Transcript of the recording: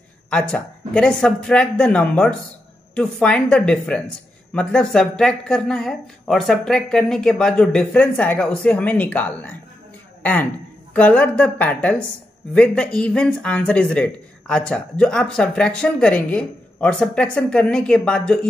अच्छा, कह रहे subtract the numbers to find the difference, मतलब सब्ट्रैक्ट करना है और सब्ट्रैक्ट करने के बाद जो डिफरेंस आएगा उसे हमें निकालना है। And colour the petals with the evens answer is red. अच्छा, जो आप सब्ट्रैक्शन करेंगे और सब्ट्रैक्शन करने के बाद जो